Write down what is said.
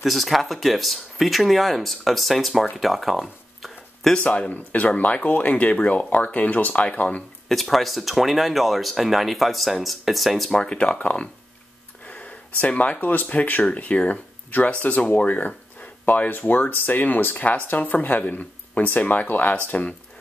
This is Catholic Gifts, featuring the items of saintsmarket.com. This item is our Michael and Gabriel Archangels icon. It's priced at $29.95 at saintsmarket.com. St. Michael is pictured here, dressed as a warrior. By his word, Satan was cast down from heaven when St. Michael asked him,